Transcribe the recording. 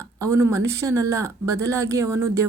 ಅವನು ಮನುಷ್ಯನಲ್ಲ, ಬದಲಾಗಿ ಅವನು ದೆವ್ವ.